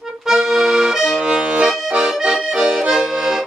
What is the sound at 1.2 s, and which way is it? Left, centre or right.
Accordion, centre.